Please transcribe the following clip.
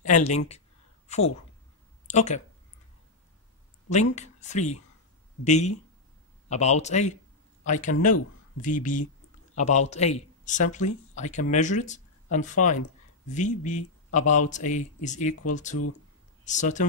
And link 4. Okay. Link 3, B about A. I can know VB about A. Simply, I can measure it and find VB about A is equal to certain.